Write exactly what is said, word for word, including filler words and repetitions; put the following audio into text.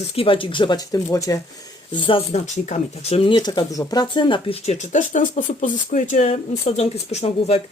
Zyskiwać i grzebać w tym błocie za znacznikami. Także mnie czeka dużo pracy. Napiszcie, czy też w ten sposób pozyskujecie sadzonki z pysznogłówek.